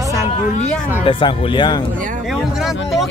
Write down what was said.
San Julián. De San Julián. Es un gran toque.